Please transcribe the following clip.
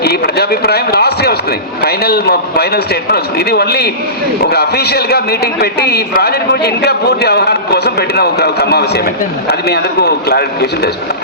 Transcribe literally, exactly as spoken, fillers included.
ఈ ప్రజాభిప్రాయం లాస్ట్ గా వస్తుంది, final final statement వస్తుంది. ఇది ఓన్లీ ఒక అఫీషియల్ గా మీటింగ్ పెట్టి ఈ ప్రాజెక్ట్ గురించి ఇంకా పూర్తి అవగాహన కోసం పెట్టిన ఒక సమావేశమే. అది మీ అందరికీ క్లారిఫికేషన్ చేస్తున్నాం.